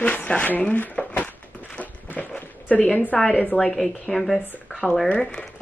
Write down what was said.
The stuffing. So the inside is like a canvas color.